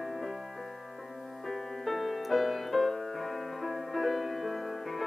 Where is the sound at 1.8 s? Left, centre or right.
Centre.